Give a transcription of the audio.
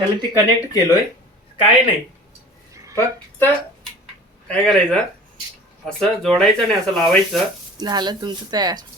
त्याला ते कनेक्ट केलोय. काय नाही, फक्त काय करायचं, असं जोडायचं नाही, असं लावायचं. झालं तुमचं तयार.